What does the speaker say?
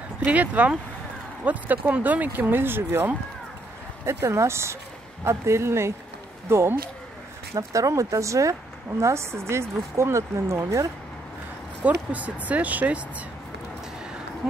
Привет вам! Вот в таком домике мы живем. Это наш отельный дом. На втором этаже у нас здесь двухкомнатный номер в корпусе С6.